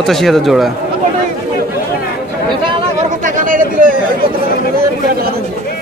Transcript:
85,000 জোড়া।